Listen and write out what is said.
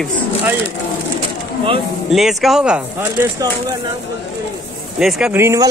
आइए। और लेस का होगा? हाँ, लेस का होगा, नाम लेस का ग्रीन वाला।